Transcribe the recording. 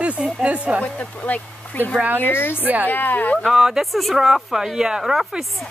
This one. With the like the brownish ears. Yeah. Oh, this is Rafa. Yeah, Rafa is.